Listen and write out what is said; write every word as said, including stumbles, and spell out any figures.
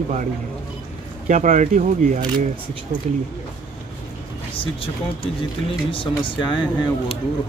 पहाड़ी है, क्या प्रायोरिटी होगी आगे शिक्षकों के लिए? शिक्षकों की जितनी भी समस्याएं हैं वो दूर।